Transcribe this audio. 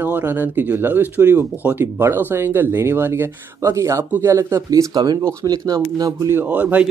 और अनंत की जो लव स्टोरी वो बहुत ही बड़ा सा एंगल लेने वाली है। बाकी आपको क्या लगता है please comment box में लिखना ना भूलिए। और भाई।